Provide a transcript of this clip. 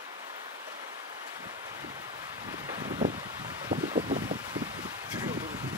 (no speech)